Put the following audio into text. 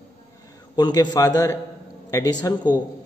उनके father Edison को।